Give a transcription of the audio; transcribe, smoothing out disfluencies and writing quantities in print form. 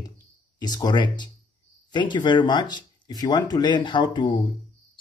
Is correct. Thank you very much. If you want to learn how to